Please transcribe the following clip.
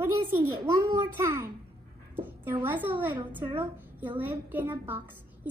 We're going to sing it one more time. There was a little turtle, he lived in a box. He